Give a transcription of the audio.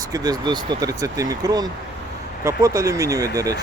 Десь до 130 мікрон. Капот алюмінієвий, до речі.